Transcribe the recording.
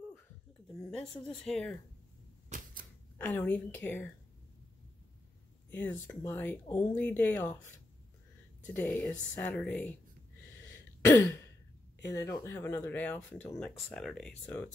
Ooh, look at the mess of this hair. I don't even care. It is my only day off. Today is Saturday. And I don't have another day off until next Saturday. So it's